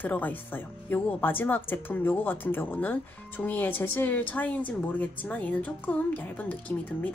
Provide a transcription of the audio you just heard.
들어가 있어요. 요거 마지막 제품 요거 같은 경우는 종이의 재질 차이인지는 모르겠지만 얘는 조금 얇은 느낌이 듭니다.